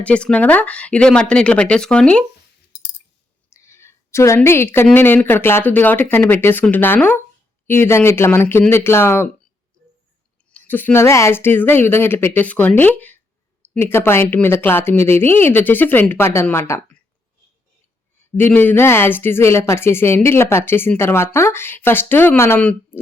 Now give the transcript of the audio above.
చేసుకున్నాం కదా, ఇదే మడతని ఇట్లా పెట్టేసుకొని చూడండి, ఇక్కడ నేను ఇక్కడ క్లాత్ ఉంది కాబట్టి ఇక్కడ పెట్టేసుకుంటున్నాను. ఈ విధంగా ఇట్లా మనం కింద ఇట్లా చూస్తున్నారా, యాజ్ it గా ఈ విధంగా ఇట్లా పెట్టేసుకోండి. నిక్క పాయింట్ మీద క్లాత్ మీద ఇది వచ్చేసి ఫ్రంట్ పార్ట్ అనమాట. దీని మీద యాజ్ it ఈస్గా ఇలా పర్చేసేయండి. ఇలా పర్చేసిన తర్వాత ఫస్ట్ మనం